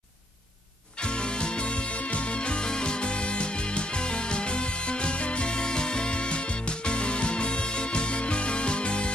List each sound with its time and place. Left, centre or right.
0.9 s music: left